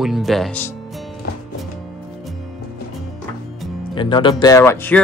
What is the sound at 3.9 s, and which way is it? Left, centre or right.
Speech, centre.